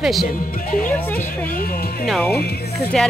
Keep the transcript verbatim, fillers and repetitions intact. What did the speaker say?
Fishing. Can you fish for me? No, because Daddy.